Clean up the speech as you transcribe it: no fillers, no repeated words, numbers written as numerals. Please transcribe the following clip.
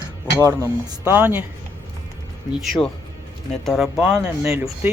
В гарному стані. Нічого не тарабане, не люфтить.